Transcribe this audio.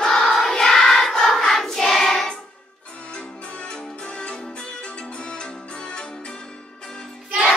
Ja kocham cię.